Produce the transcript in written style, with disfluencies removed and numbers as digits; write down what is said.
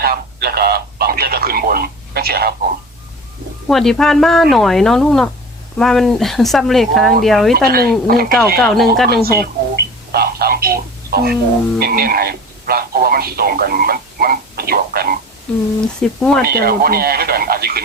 ครับ แล้วก็บางเทื่อก็ขึ้นบนนั่นเสียครับผม งวดที่ผ่านมาหน่อยเนาะลุงเนาะว่ามัน ซ้ำเลขครั้งเดียววิตา1 1991กับ16 คู่สามคู่สองคู่เน้นๆให้รักเพราะว่ามันตรงกันมันประจวบกัน 10งวด นี่ จะหลุด ก็บ่แน่คือกันอาจจะขึ้น